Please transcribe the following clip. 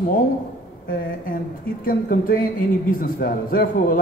Small, and it can contain any business value. Therefore,